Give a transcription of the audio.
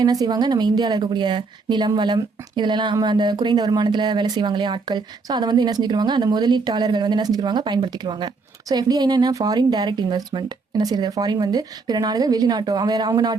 என்ன செய்வாங்க, நம்ம இந்தியாவில் இருக்கக்கூடிய நிலம், வளம் இதிலெல்லாம் நம்ம அந்த குறைந்த வருமானத்தில் வேலை செய்வாங்களே ஆட்கள். ஸோ அதை வந்து என்ன செஞ்சுக்கிடுவாங்க, அந்த முதலீட்டாளர்கள் வந்து என்ன செஞ்சுக்கிடுவாங்க, பயன்படுத்திக்கிடுவாங்க. ஸோ எஃப்டிஐனா என்ன? Foreign direct investment. என்ன செய்யுது? ஃபாரின் வந்து பிற நாடுகள், வெளிநாட்டோ வேறு அவங்க நாட்டு.